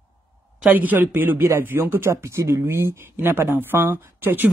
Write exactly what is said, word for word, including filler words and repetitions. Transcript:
Tu as dit que tu vas lui payer le billet d'avion, que tu as pitié de lui, il n'a pas d'enfant. Tu, tu